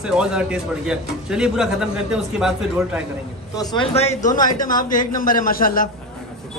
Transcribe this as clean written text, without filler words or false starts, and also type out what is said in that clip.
और ज़्यादा टेस्ट बढ़ गया। चलिए पूरा ख़त्म करते हैं, उसके बाद फिर रोल ट्राई करेंगे। तो सोहेल भाई दोनों आइटम आपके एक नंबर है माशाल्लाह।